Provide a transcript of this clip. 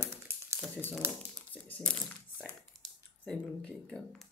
Questi sono, sì, 6 bloom cake.